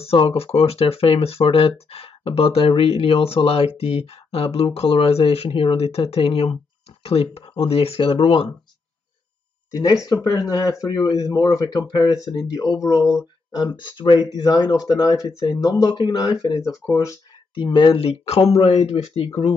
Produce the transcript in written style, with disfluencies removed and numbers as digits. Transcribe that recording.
SOG, of course, they're famous for that, but I really also like the blue colorization here on the titanium clip on the Excalibre 1. The next comparison I have for you is more of a comparison in the overall straight design of the knife. It's a non-locking knife, and it's of course the Manley Comrade with the groove